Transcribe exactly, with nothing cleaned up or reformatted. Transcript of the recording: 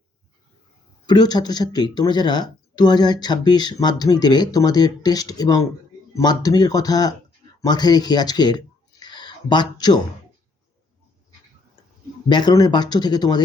প্রিয় ছাত্রছাত্রী, তোমরা যারা দু হাজার ছাব্বিশ মাধ্যমিক দেবে, তোমাদের টেস্ট এবং মাধ্যমিকের কথা মাথায় রেখে আজকের বাচ্য ব্যাকরণের বাচ্য থেকে তোমাদের।